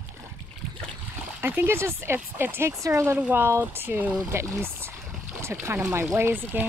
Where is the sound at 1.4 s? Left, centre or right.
Right.